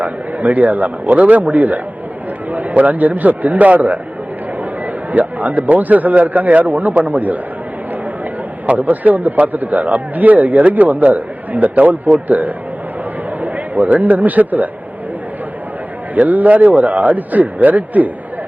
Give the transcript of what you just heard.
Media இல்லாம வரவே முடியல. ஒரு 5 நிமிஷம் திண்டாடுற அந்த பவுன்சர்ஸ் எல்லாம் இருக்காங்க, யாரும் ஒன்றும் பண்ண முடியல. அவர் ஃபர்ஸ்டே வந்து பார்த்துட்டு இருக்காரு. அப்படியே இறங்கி வந்தாரு. இந்த டவல் போட்டு ஒரு 2 நிமிஷத்துல எல்லாரையும் ஒரு அடிச்சு விரட்டி.